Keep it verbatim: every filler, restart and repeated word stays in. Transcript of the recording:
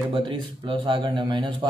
બત્રીસ, પ્લસ આગળ ને માઇનસ.